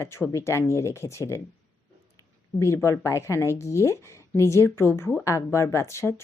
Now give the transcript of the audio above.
ছবি টাঙিয়ে রেখেছিলেন। বীরবল পায়খানায় গিয়ে নিজের প্রভু আকবর বাদশার।